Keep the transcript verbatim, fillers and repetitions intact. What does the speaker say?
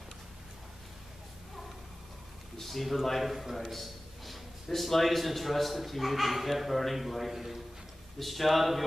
Receive the light of Christ. This light is entrusted to you to be kept burning brightly. This child of yours.